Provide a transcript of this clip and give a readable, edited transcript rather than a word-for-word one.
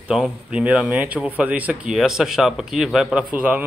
Então, primeiramente eu vou fazer isso aqui. Essa chapa aqui vai parafusar.